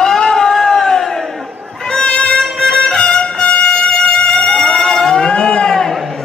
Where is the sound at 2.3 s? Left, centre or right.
Left.